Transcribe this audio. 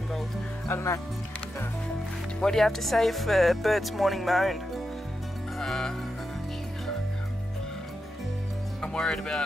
Gold. I don't know. Yeah. What do you have to say for Bert's morning moan? I'm worried about.